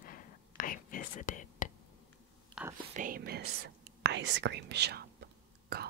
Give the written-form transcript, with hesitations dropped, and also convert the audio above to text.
I visited a famous ice cream shop.